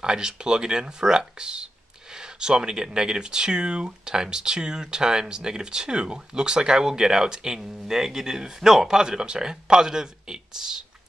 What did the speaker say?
I just plug it in for x. So I'm going to get negative 2 times 2 times negative 2. Looks like I will get out a negative, no, a positive, I'm sorry, positive 8.